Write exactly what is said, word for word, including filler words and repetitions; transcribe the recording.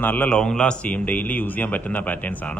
നല്ല long last ചെയ്യും, daily use ചെയ്യാൻ പറ്റുന്ന പാറ്റേൺസ് ആണ്.